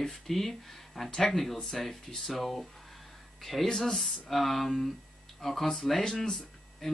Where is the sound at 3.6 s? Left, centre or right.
Centre.